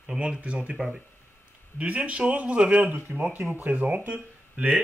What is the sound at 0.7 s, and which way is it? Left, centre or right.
Speech, centre.